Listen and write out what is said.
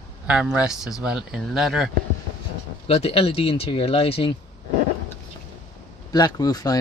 Armrests as well in leather. Got the LED interior lighting, black roofline.